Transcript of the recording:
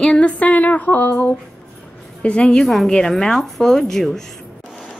In the center hole. Because then you're going to get a mouthful of juice.